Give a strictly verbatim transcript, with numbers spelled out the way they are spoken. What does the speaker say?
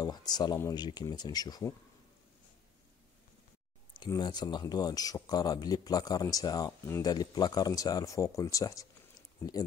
واحد ال salle à manger كما تنشوفوا. كما تلاحظوا هاد الشقة راه ب les placards نتاعها، عندها les placards نتاعها الفوق والتحت.